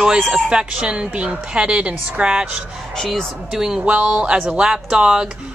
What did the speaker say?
Enjoys affection, being petted and scratched. She's doing well as a lap dog.